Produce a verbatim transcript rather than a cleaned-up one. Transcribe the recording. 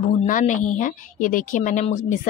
भूनना नहीं है। ये देखिए मैंने मिसल।